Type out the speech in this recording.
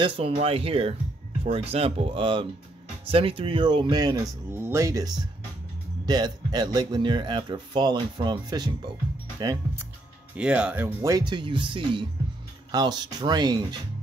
This one right here, for example, 73-year-old man is latest death at Lake Lanier after falling from fishing boat. Okay, yeah, and wait till you see how strange.